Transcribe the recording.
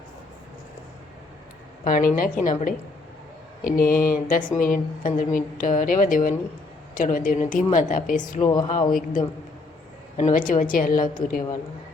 પાણી નાખીને આપણે એને 10 મિનિટ 15 મિનિટ રહેવા દેવાની, ચડવા દેવાનું ધીમા તાપે, સ્લો હાવ એકદમ, અને વચ્ચે વચ્ચે હલાવતું રહેવાનું.